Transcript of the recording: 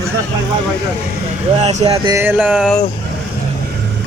Yeah, si ate, hello.